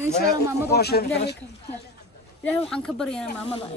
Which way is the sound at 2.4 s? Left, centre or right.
Centre.